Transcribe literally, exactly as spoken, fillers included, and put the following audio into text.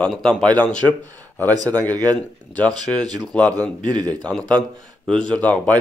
Андыктан байланышып, Россиядан келген жакшы жылкылардын бири дейт. Андыктан өзүңүздөр дагы.